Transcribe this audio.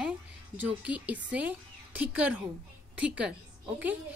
जो कि इससे थिकर हो, थिकर, ओके।